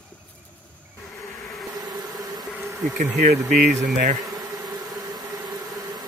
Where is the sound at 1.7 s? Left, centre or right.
Right.